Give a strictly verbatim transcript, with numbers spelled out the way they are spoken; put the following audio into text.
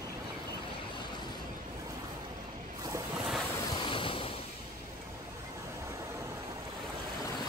(no speech)